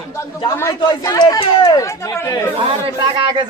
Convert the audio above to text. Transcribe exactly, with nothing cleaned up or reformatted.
জামাই তো আইছে লেটে। আরে টাকা আগে।